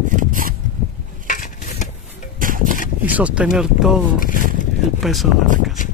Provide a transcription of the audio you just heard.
Y sostener todo el peso de la casa.